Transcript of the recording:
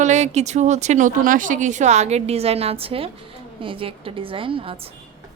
কিছু হচ্ছে নতুন আসছে, কিছু আগের ডিজাইন আছে। এই যে একটা ডিজাইন আছে।